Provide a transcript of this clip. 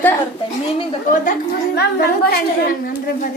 Meaning. ಅಂದ್ರೆ.